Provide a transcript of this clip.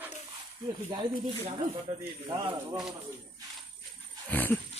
গাড়ি।